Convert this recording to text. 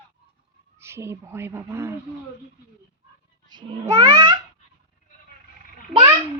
সেই ভয় বাবা, সেই ভয়।